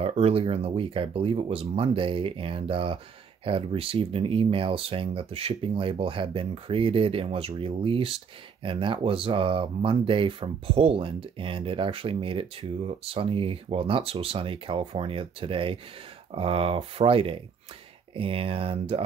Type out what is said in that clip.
Earlier in the week. I believe it was Monday, and had received an email saying that the shipping label had been created and was released, and that was Monday from Poland, and it actually made it to sunny, well, not so sunny California today, Friday. And